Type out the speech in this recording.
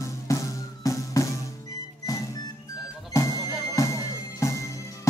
Poco a poco, poco a poco, poco a poco.